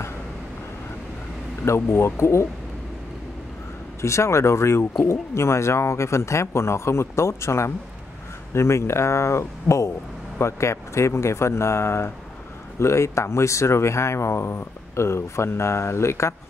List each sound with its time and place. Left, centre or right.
1.7 s speech: left
4.0 s speech: left
12.7 s speech: left